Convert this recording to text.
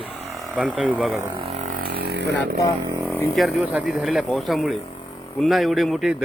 बांधकाम विभागाकडून. पण आता 3-4 दिवस आधी झालेल्या पावसामुळे पुन्हा एवढे मोठे.